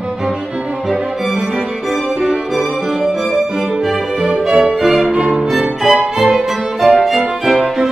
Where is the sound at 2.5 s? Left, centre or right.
Centre.